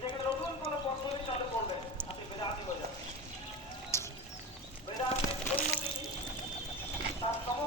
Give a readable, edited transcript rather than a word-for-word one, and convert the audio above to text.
যেখানে নতুন কোনো পদ্ধতি চালু করবেন, আপনি বেদাতি হয়ে যাবেন। বেদাতির পরিণতি কি? তার সমস্ত।